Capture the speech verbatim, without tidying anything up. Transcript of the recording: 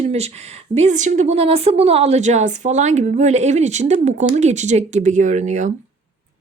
Biz şimdi buna nasıl bunu alacağız falan gibi böyle evin içinde bu konu geçecek gibi görünüyor.